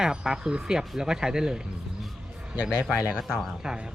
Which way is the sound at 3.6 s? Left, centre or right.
Centre.